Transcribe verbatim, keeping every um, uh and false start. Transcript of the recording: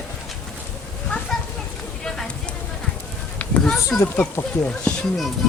그 쓰리백밖에 심해.